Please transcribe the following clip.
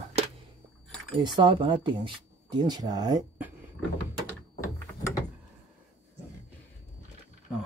也稍微把它顶起来。